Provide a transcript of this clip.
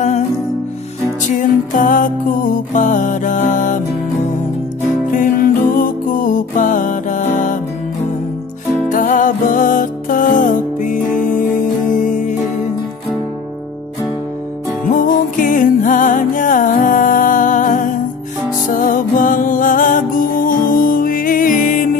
Cintaku padamu, rinduku padamu tak bertepi. Mungkin hanya sebuah lagu ini.